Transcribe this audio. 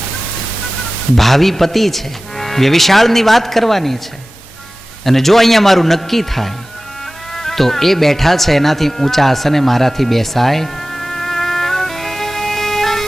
ભાવિ પતિ છે, વ્યવિશાળની વાત કરવાની છે, અને જો અહીંયા મારું નક્કી થાય તો એ બેઠા છે એનાથી ઊંચા આસને મારાથી બેસાય.